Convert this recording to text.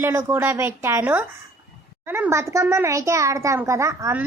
కూడా పెట్టాను. మనం బతుకమ్మను అయితే ఆడతాం కదా.